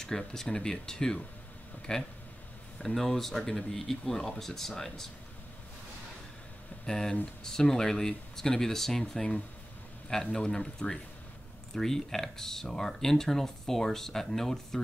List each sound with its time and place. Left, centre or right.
0.3 s speech: centre
2.8 s speech: centre
6.9 s speech: centre